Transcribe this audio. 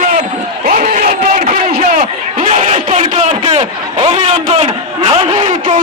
অভিনন্দন খুরিশা ইয়াংস্টার ক্লাবকে অভিনন্দন। নাজির।